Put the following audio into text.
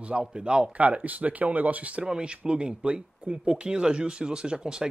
Usar o pedal. Cara, isso daqui é um negócio extremamente plug and play. Com pouquinhos ajustes você já consegue.